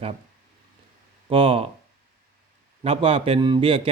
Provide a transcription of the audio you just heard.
ครับ ก็ นับว่าเป็นเบี้ยแก้